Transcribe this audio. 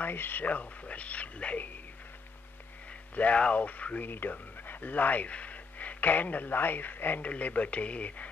Myself a slave. Thou freedom, life, can life and liberty.